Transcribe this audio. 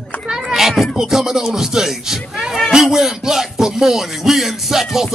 Our people coming on the stage. We wearing black for mourning. We in sackcloth.